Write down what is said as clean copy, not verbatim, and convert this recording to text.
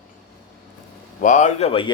வாழ்க வைய.